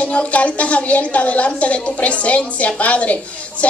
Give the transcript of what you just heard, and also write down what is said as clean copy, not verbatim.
Señor, cartas abiertas delante de tu presencia, Padre.